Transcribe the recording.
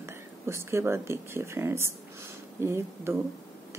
उसके बाद देखिए फ्रेंड्स 1 2।